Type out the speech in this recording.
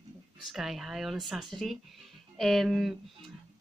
Sky High on a Saturday.